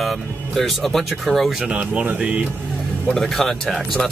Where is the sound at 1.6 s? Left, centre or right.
Right.